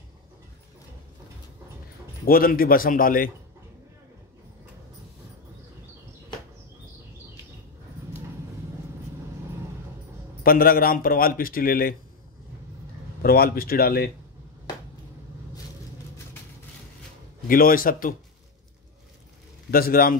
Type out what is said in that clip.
गोदंती भस्म डाले। 15 ग्राम प्रवाल पिष्टी ले ले, प्रवाल पिष्टी डाले। गिलोय सत्तू 10 ग्राम।